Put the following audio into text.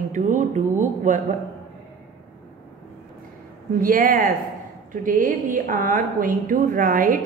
To do what? Yes, today we are going to write.